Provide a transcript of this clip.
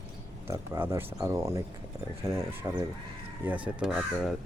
তারপর আদার্স আরও অনেক এখানে সারের ইয়ে আছে। তো আপনারা।